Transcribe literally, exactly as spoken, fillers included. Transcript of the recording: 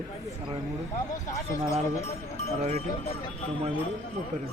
అరవై మూడు సున్నా నాలుగు అరవై ఒకటి తొంభై మూడు ముప్పై రెండు.